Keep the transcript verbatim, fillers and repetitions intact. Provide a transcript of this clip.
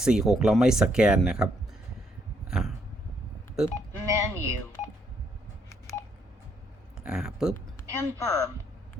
สี่หก เราไม่สแกนนะครับ อ่า ปึ๊บ Menu. อ่าปึ๊บ Confirm.